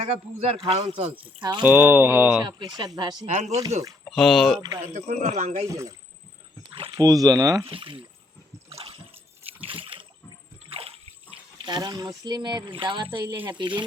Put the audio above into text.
পূজার খাওয়ান চলছে। ও, হ্যাঁ। সব পেশাদ ভাসে। এখন বুঝছো? হ্যাঁ। এতক্ষণ পর ভাঙ্গাই দিলাম। পূজা না? কারণ মুসলিমের দাওয়াত হইলে হ্যাঁ।